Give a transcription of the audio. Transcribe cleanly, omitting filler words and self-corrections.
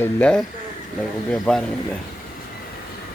இல்லை. இந்த குப்பையை பாருங்கள்.